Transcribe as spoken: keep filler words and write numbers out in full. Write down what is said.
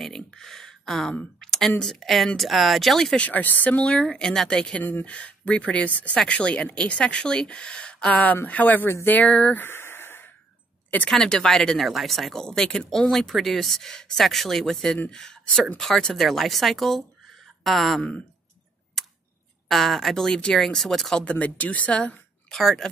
Um, and and uh, jellyfish are similar in that they can reproduce sexually and asexually. Um, however, they're it's kind of divided in their life cycle. They can only produce sexually within certain parts of their life cycle. Um, uh, I believe during so what's called the medusa part of